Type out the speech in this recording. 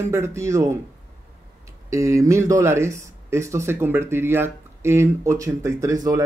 Invertido $1000, esto se convertiría en $83.